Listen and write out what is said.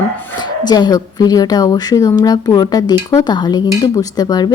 যাই হোক, ভিডিওটা অবশ্যই তোমরা পুরোটা দেখো, তাহলে কিন্তু বুঝতে পারবে।